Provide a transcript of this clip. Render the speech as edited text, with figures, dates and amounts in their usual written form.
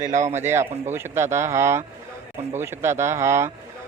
लिलावामध्ये आपण बघू शकता आता हा.